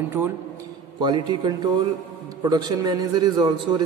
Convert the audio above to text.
Quality control, production manager is also